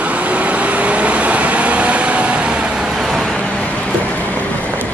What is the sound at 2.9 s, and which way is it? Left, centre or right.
Vehicle, centre.